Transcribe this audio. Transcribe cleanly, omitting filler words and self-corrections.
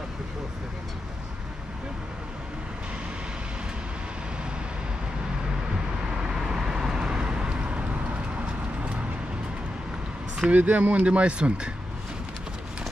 Să vedem unde mai sunt.